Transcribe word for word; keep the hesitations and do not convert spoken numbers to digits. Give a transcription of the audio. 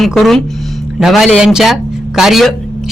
करून ढबाले यांच्या कार्य.